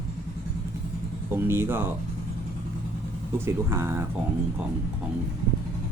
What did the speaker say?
องค์นี้ก็ ลูกศิษย์ลูกหาของ